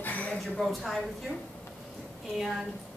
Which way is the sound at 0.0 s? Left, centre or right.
Left.